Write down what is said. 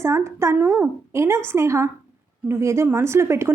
తను ఎనఫ్ స్నేహ, నువ్వేదో మనసులో పెట్టుకుని.